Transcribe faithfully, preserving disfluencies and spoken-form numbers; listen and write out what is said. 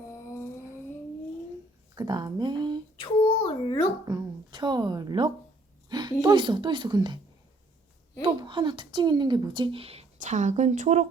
그 다음에 초록. 음, 초록. 또 있어, 또 있어. 근데 또 하나 특징 있는 게 뭐지? 작은 초록.